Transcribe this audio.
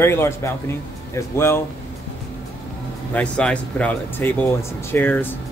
Very large balcony as well. Nice size to put out a table and some chairs.